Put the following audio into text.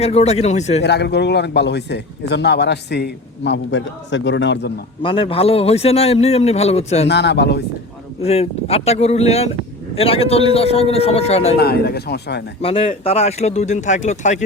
আগের গরুটা কিরকম হয়েছে? এর আগের গরুগুলো অনেক ভালো হয়েছে, এজন্য আবার আসছি মাহবুবের কাছে গরু নেওয়ার জন্য। মানে ভালো হয়েছে না এমনি এমনি ভালো করছেন? না না, ভালো হয়েছে। যে আটটা গরু নেন, এর আগে তো যাওয়ার সময় কোনো সমস্যা হয় নাই? না, এর আগে সমস্যা হয় না। মানে তারা আসলো, 2 দিন থাকলো, থাকি।